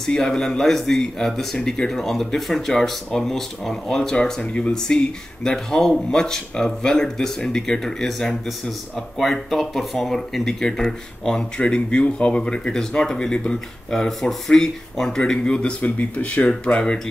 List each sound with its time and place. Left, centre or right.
0.0 s speech: centre